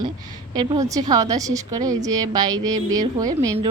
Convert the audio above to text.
এরপর হচ্ছে খাওয়া দাওয়া শেষ করে এই যে বাইরে বের হয়ে মেইন।